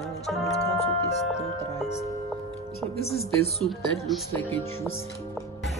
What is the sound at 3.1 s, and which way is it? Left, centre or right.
Speech, centre.